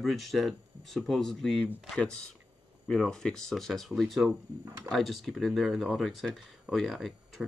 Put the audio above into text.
Bridge that supposedly gets, you know, fixed successfully. So I just keep it in there in the autoexec. Oh yeah, I turned